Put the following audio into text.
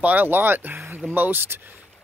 By a lot, the most